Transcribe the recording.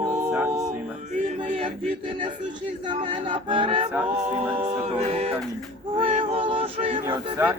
Отця і Сина, і І ми, як діти, несучи знамена Отця і Сина, і Святого Духа. Амінь. Виголошуємо Ім'я Отця.